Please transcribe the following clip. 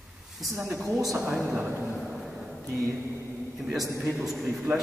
Es ist eine große Einladung, die im ersten Petrusbrief gleich